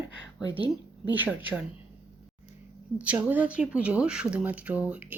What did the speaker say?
ওই দিন বিসর্জন। জগদ্ধাত্রী পুজো শুধুমাত্র।